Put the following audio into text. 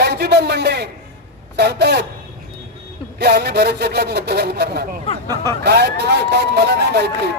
त्यांची पण मंडळी सांगतायत की आम्ही भरत शेटलाच मतदान करणार. काय पुन्हा ठाऊक मला नाही माहिती.